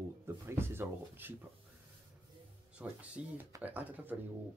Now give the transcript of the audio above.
The prices are a lot cheaper. So like, see, I did a video.